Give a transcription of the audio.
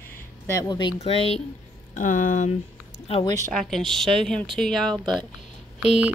That will be great. I wish I can show him to y'all, but he